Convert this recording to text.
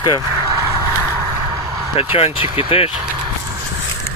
Качанчики теж.